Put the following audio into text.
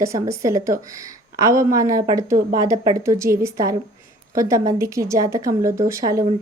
సమస్యలతో అవమానపడుతూ బాధపడుతూ జీవిస్తారు. కొంతమందికి జాతకంలో దోషాలు.